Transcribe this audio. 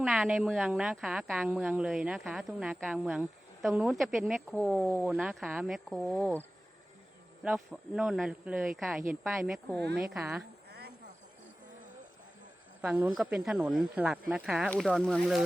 นาในเมืองนะคะ กลางเมืองเลยนะคะ ทุ่งนากลางเมือง ตรงนู้นจะเป็นแมคโครนะคะแมคโคร เราโน่นน่ะเลยค่ะ เห็นป้ายแมคโครไหมคะ ฝั่งนู้นก็เป็นถนนหลักนะคะ อุดรเมืองเลย